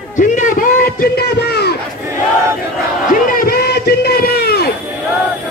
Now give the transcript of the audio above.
జిందాబాద్ జిందాబాద్ జిందాబాద్ జిందాబాద్.